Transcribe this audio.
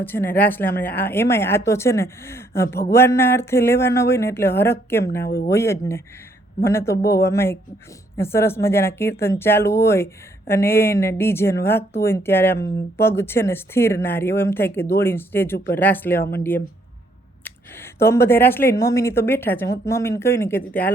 છે ને રાસ લેવા. આ એમાંય આ તો છે ને ભગવાનના અર્થે લેવાનો હોય ને એટલે હરખ કેમ ના હોય, હોય જ ને. મને તો બહુ આમાંય સરસ મજાના કીર્તન ચાલુ હોય અને એને ડીજેને વાગતું હોય ને ત્યારે આમ પગ છે ને સ્થિર ના રહે, એમ થાય કે દોડીને સ્ટેજ ઉપર રાસ લેવા માંડીએ એમ. તો આમ બધા રાસ લઈને મમ્મીની તો બેઠા છે. હું મમ્મીને કહ્યું ને કે.